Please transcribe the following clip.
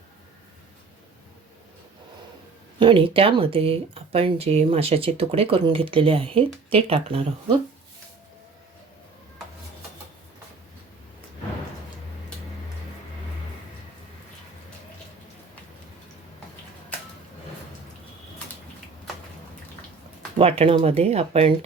आणि त्यामध्ये आपण जे माशाचे तुकडे करून घेतलेले आहेत ते टाकणार आहोत. वाटणामध्ये आपण